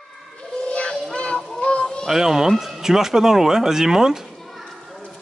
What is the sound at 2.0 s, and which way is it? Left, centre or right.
Speech, centre.